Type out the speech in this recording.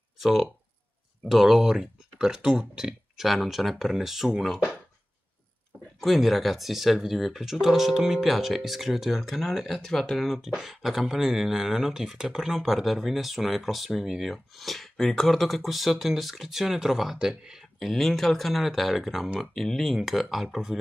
So dolori per tutti, cioè non ce n'è per nessuno. Quindi ragazzi, se il video vi è piaciuto lasciate un mi piace, iscrivetevi al canale e attivate la campanellina delle notifiche per non perdervi nessuno dei prossimi video. Vi ricordo che qui sotto in descrizione trovate il link al canale Telegram, il link al profilo.